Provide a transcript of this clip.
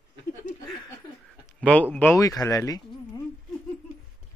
बहू ही खाली।